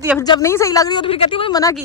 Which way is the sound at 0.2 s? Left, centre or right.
Centre.